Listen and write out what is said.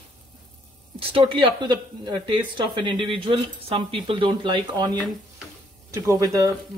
It's totally up to the taste of an individual. Some people don't like onion to go with the